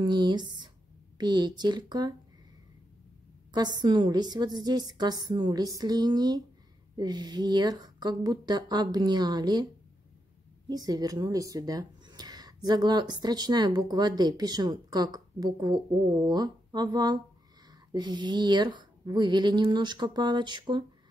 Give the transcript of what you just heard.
Вниз, петелька, коснулись вот здесь, коснулись линии, вверх, как будто обняли и завернули сюда. Строчная буква D пишем как букву О, овал, вверх, вывели немножко палочку.